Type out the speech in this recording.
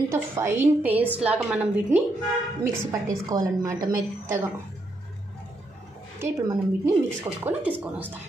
ఎంత fine paste లాగా మనం వీటిని మిక్సీ పట్టేసుకోవాలన్నమాట, మెత్తగా. ఓకే, ఇప్పుడు మనం వీటిని మిక్స్ కొట్టుకొని తీసుకొని వస్తాం.